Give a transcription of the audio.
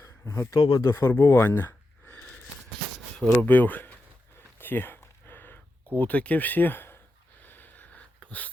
Готово до фарбування. Робив ті кутики всі.